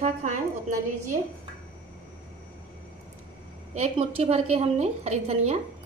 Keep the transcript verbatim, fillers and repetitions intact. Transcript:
खाएं उतना लीजिए। एक मुट्ठी भर के हमने हरी धनिया।